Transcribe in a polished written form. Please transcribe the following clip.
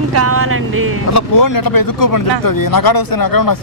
కావాలండి. అట్లా ఫోన్ ఎట్లా ఎదుక్కోపని చెప్తుంది. నా కాడ వస్తే నా కాడ.